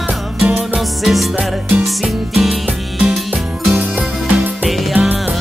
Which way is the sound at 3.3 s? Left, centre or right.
Right.